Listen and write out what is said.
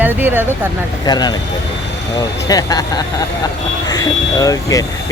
ಬೆಳೆದಿರೋದು ಕರ್ನಾಟಕ. ಕರ್ನಾಟಕದಲ್ಲಿ. Okay okay.